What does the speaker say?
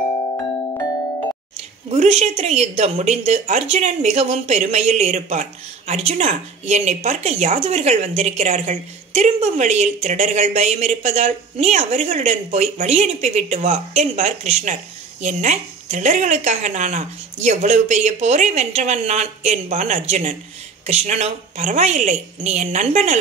குருஷேத்திர யுத்தம் முடிந்து அர்ஜுனன் மிகவும் பெருமையில் இருப்பான். அர்ஜுனா, என்னை பார்க்க யாதவர்கள் வந்திருக்கிறார்கள். திரும்பும் வழியில் திருடர்கள் பயம் இருப்பதால் நீ அவர்களுடன் போய் வழி அனுப்பிவிட்டு வா என்பார் கிருஷ்ணர். என்ன, திருடர்களுக்காக நானா? எவ்வளவு பெரிய போரை வென்றவன் நான் என்பான் அர்ஜுனன். கிருஷ்ணனோ, பரவாயில்லை, நீ என் நண்பன்.